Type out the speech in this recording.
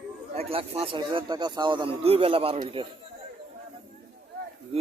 1,85,000 টাকা চাওয়া দাম, দুই বেলা 12 লিটার।